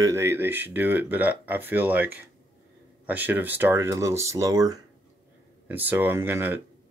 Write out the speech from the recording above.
They should do it, but I feel like I should have started a little slower, and so I'm gonna